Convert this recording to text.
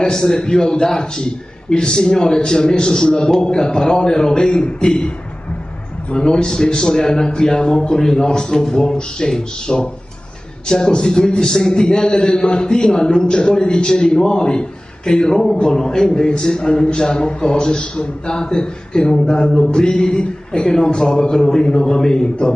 Essere più audaci. Il Signore ci ha messo sulla bocca parole roventi, ma noi spesso le annacquiamo con il nostro buon senso. Ci ha costituiti sentinelle del mattino, annunciatori di cieli nuovi che irrompono, e invece annunciamo cose scontate che non danno brividi e che non provocano rinnovamento.